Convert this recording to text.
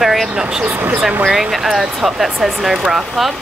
Very obnoxious because I'm wearing a top that says No Bra Club.